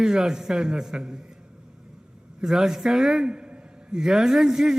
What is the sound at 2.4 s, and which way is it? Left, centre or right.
A man's voice, centre.